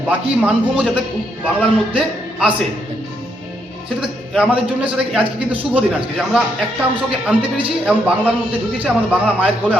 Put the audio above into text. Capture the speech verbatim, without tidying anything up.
বাকি মানভূমও যাতে বাংলার মধ্যে আসে, সেটা আমাদের জন্য সেটা আজকে কিন্তু শুভ দিন আজকে, যে আমরা একটা অংশকে আনতে পেরেছি এবং বাংলার মধ্যে ঢুকেছে, আমাদের বাংলা মায়ের কোলে।